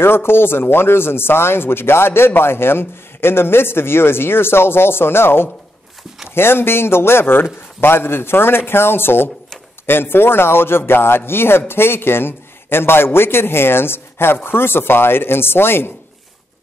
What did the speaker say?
Miracles and wonders and signs which God did by him in the midst of you, as ye yourselves also know, him being delivered by the determinate counsel and foreknowledge of God, ye have taken and by wicked hands have crucified and slain.